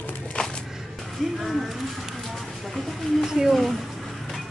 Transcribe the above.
귀여워.